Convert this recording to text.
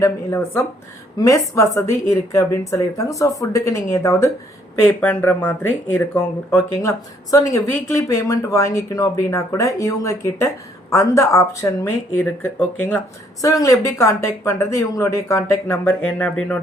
இலவசம், மெஸ் வசதி இருக்குது அப்படின்னு சொல்லியிருக்காங்க. ஸோ ஃபுட்டுக்கு நீங்கள் ஏதாவது பே பண்ணுற மாதிரி இருக்கும், ஓகேங்களா? ஸோ நீங்கள் வீக்லி பேமெண்ட் வாங்கிக்கணும் அப்படின்னா கூட இவங்க கிட்ட அந்த ஆப்ஷனுமே இருக்குது, ஓகேங்களா? ஸோ இவங்களை எப்படி கான்டாக்ட் பண்ணுறது, இவங்களுடைய கான்டாக்ட் நம்பர் என்ன அப்படின்னு.